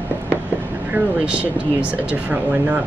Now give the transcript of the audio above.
I probably should use a different one, not